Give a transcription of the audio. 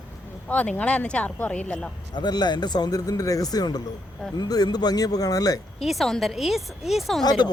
ഓ, നിങ്ങളെ അന്ന് ആർക്കും അറിയില്ലല്ലോ. അതല്ല, എന്റെ സൗന്ദര്യത്തിന്റെ രഹസ്യം ഉണ്ടല്ലോ. എന്ത് എന്ത് ഭംഗിയപ്പോ കാണാം അല്ലേ? ഈ സൗന്ദര്യം, ഈ സൗന്ദര്യം.